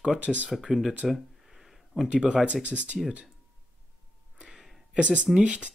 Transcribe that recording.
Gottes verkündete und die bereits existiert. Es ist nicht